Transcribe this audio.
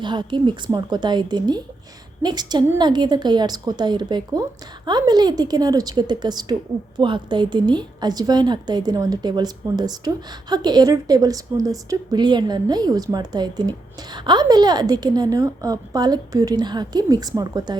ಹಾಕಿ mix ಮಾಡ್ಕೋತಾ ಇದ್ದೀನಿ. Next ಚೆನ್ನಾಗಿ ಇದು ಕೈ ಆಡಿಸ್ಕೋತಾ ಇರಬೇಕು. ಆಮೇಲೆ ಇದಕ್ಕೆ ನಾನು ರುಚಿಗೆ ತಕ್ಕಷ್ಟು ಉಪ್ಪು ಹಾಕ್ತಾಯಿದ್ದೀನಿ, ಅಜ್ವಾಯಿನ್ ಹಾಕ್ತಾಯಿದ್ದೀನಿ 1 ಟೇಬಲ್ ಸ್ಪೂನ್ದಷ್ಟು, ಹಾಗೆ 2 ಟೇಬಲ್ ಸ್ಪೂನ್ದಷ್ಟು ಬಿಳಿ ಎಳ್ಳನ್ನು ಯೂಸ್ ಮಾಡ್ತಾಯಿದ್ದೀನಿ. ಆಮೇಲೆ ಅದಕ್ಕೆ ನಾನು ಪಾಲಕ್ ಪ್ಯೂರಿನ ಹಾಕಿ ಮಿಕ್ಸ್ ಮಾಡ್ಕೋತಾ.